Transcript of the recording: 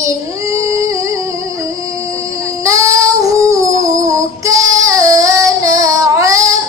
إنه كان.